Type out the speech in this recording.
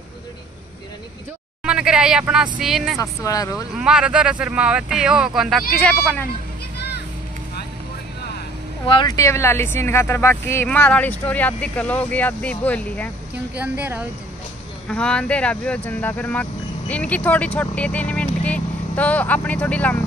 मन करे आई अपना सीन। सासू वाला रोल। मारे धोरे शर्मावती, ओ कौन था, किसे पे कौन वो उल्टी भी ला ली सीन खातर। बाकी मारा वाली स्टोरी आधी कल हो गई, आधी बोली है। क्योंकि अंधेरा हो जाता। हाँ, अंधेरा भी हो जाता। फिर इनकी थोड़ी छोटी है, 3 मिनट की, तो अपनी थोड़ी लंबी।